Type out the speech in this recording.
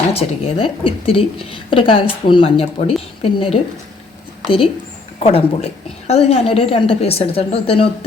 ചിരകിയത്, ഇത്തിരി ഒരു 1/4 സ്പൂൺ മഞ്ഞൾപ്പൊടി, പിന്നെ ഒരു ഇത്തിരി കുടംപുളി. അത് ഞാനൊരു 2 പീസ് എടുത്തിട്ടുണ്ട്. ഇതിന്.